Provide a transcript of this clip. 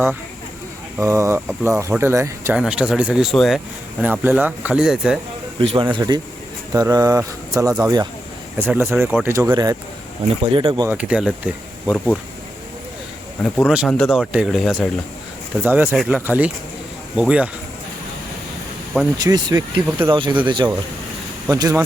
आपला हॉटेल आहे, चाय नाश्त्यासाठी सगळी सोय आहे आणि आपल्याला खाली जायचं आहे ब्रिज पाहण्यासाठी. तर चला जाऊया. या साईडला सगळे कॉटेज वगैरे आहेत आणि पर्यटक बघा किती आलेत ते भरपूर आणि पूर्ण शांतता वाटते इकडे ह्या साईडला. तर जाऊया साईडला खाली बघूया. 25 व्यक्ती फक्त जाऊ शकतो त्याच्यावर, 25 माणसं.